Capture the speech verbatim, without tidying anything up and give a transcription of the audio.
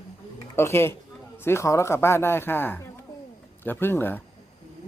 โอเค ซื้อของแล้วกลับบ้านได้ค่ะ อย่าพึ่งเหรอ?